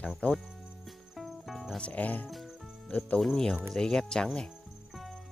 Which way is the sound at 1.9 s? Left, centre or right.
Left.